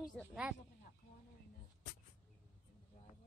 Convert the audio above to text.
Up in that corner in the driveway.